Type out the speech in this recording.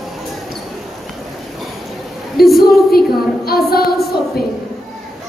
Zulfikar asal Soppeng.